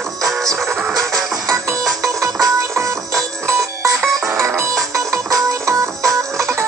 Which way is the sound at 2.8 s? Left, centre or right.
Right.